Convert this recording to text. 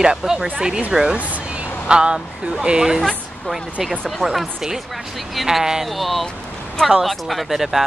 Meet up with Mercedes Rose, who is going to take us to Portland State and tell us a little bit about.